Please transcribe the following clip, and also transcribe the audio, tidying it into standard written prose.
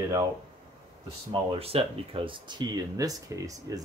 Get out the smaller set because T in this case is